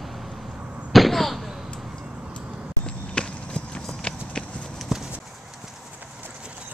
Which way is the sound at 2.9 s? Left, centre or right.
Centre.